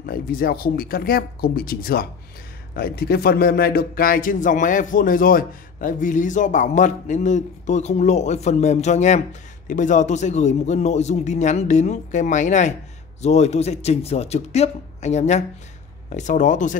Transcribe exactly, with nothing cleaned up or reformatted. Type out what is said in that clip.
Đấy, video không bị cắt ghép, không bị chỉnh sửa. Đấy, thì cái phần mềm này được cài trên dòng máy iPhone này rồi. Đấy, vì lý do bảo mật nên tôi không lộ cái phần mềm cho anh em. Thì bây giờ tôi sẽ gửi một cái nội dung tin nhắn đến cái máy này, rồi tôi sẽ chỉnh sửa trực tiếp anh em nhé. Đấy, sau đó tôi sẽ